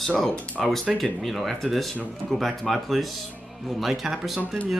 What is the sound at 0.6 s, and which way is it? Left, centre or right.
Speech, centre.